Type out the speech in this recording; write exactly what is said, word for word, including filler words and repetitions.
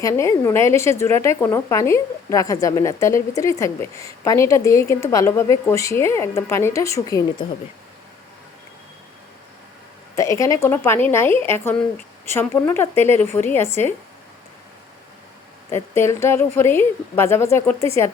এখানে নোনা ইলিশের জোড়াটায় কোনো পানি রাখা যাবে না, তেলের ভিতরেই থাকবে। পানিটা দিয়েই কিন্তু ভালোভাবে কষিয়ে একদম পানিটা শুকিয়ে নিতে হবে। তা এখানে কোনো পানি নাই, এখন সম্পূর্ণটা তেলের উপরেই আছে। তাই তেলটার উপরেই ভাজা ভাজা করতেছি। আর।